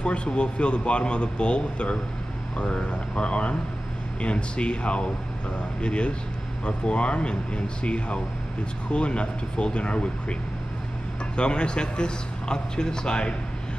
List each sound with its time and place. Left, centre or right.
0.0 s a man's voice: left
11.3 s a man's voice: left